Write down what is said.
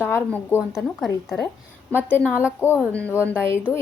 Star ಮೊಗ್ಗು ಅಂತಲೂ ಕರೀತಾರೆ. ಮತ್ತು 4 1 5.